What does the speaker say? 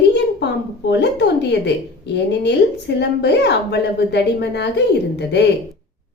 விரியன் பாம்பு போல தோன்றியது. ஏனெனில் சிலம்பு அவ்வளவு தடிமனாக இருந்தது.